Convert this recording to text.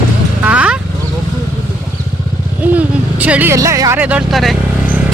ಹಾಂ, ಚಳಿ ಎಲ್ಲ ಯಾರು ಎದೊಳ್ತಾರೆ?